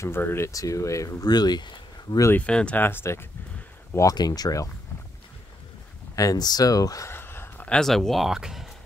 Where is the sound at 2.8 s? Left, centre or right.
Left.